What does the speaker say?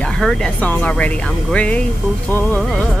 I heard that song already. I'm grateful for.